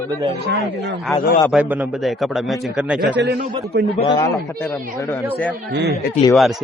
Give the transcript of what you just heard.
બધા આ જો, આ ભાઈ બનો બધા કપડા મેચિંગ કરી નાખ્યા છે. હાલો, ખટેરામાં ચડવાનું છે, એટલી વાર છે.